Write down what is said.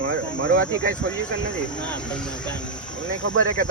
મરવાથી કઈ સોલ્યુશન નથી. ના ભાઈ, ના, કાંઈ નહીં. તમને ખબર હે કે.